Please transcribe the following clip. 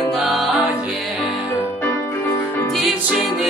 Дівчини.